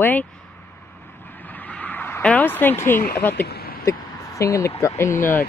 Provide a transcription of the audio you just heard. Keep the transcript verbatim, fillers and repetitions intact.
Way. And I was thinking about the the thing in the in the.